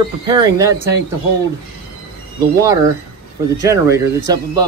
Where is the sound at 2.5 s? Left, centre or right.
Centre.